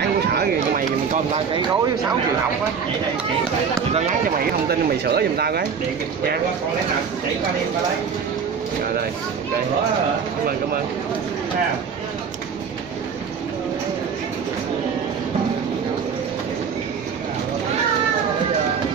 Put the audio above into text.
Cũng sợ gì cho mày, mình coi người ta cái gối 6 trường học á. Tao nhắn cho mày cái thông tin mày sửa giùm tao cái nha. Rồi đây, ok. Cảm ơn, cảm ơn.